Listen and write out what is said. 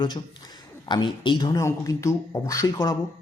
আমি এই ধরনের অঙ্ক কিন্তু অবশ্যই করাবো।